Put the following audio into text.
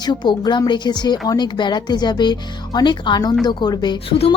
কিছু প্রোগ্রাম রেখেছে, অনেক বেড়াতে যাবে, অনেক আনন্দ করবে। শুধু।